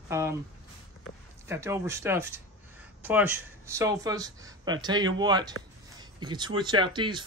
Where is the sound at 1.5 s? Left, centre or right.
Centre.